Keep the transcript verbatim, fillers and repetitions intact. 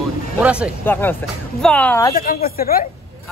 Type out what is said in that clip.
মোৰ আছে। তোৰ আছে। বাহ, এটা কাম কৰিছে তই।